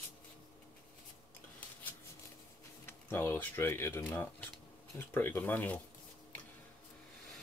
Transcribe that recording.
Well illustrated and that. It's a pretty good manual.